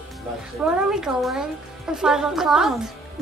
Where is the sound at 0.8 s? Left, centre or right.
Centre.